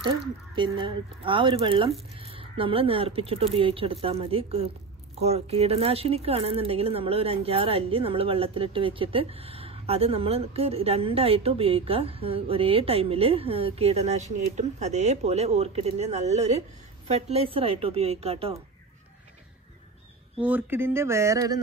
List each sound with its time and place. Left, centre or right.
0.6 s speech: centre
20.3 s speech: centre